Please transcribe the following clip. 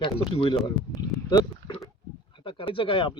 होईल. तर आता करायचं काय आपल्याला?